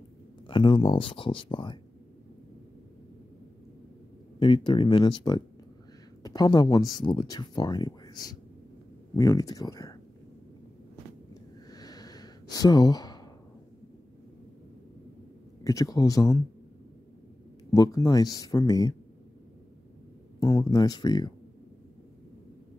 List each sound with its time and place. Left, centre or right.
0.5 s speech: centre
4.4 s speech: centre
11.7 s a sound: centre
15.6 s speech: centre
17.6 s speech: centre
20.3 s speech: centre